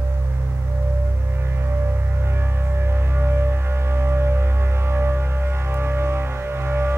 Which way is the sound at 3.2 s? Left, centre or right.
Right.